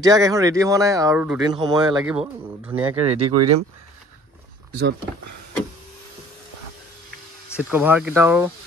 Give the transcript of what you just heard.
এতিয়া গাড়ীখন ৰেডি হোৱা নাই, আৰু দুদিন সময় লাগিব, ধুনীয়াকৈ ৰেডি কৰি দিম। পিছত চিট কভাৰকেইটাও।